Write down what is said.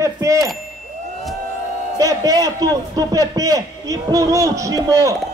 PP. Bebeto do PP. E por último,